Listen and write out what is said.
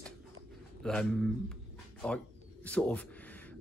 Like sort of.